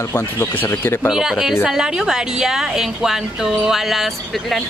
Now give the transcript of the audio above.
¿Cuánto es lo que se requiere para la operatividad? El salario varía en cuanto a las plantillas.